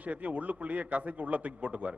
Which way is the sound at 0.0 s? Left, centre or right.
Right.